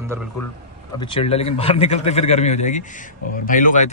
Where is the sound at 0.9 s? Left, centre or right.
Centre.